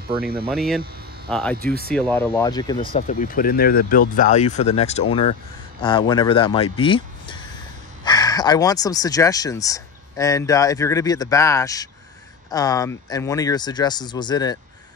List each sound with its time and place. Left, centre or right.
0.1 s speech: right
0.5 s speech: centre
1.6 s speech: right
2.0 s speech: centre